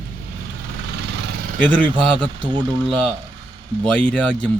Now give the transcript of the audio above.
എതിർവിഭാഗത്തോടുള്ള വൈരാഗ്യം.